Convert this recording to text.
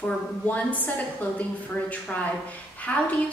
For one set of clothing for a tribe, how do you